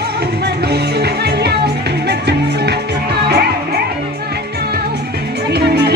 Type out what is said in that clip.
Tumalon, sumayaw, tumadyak, sumigaw, gumalaw.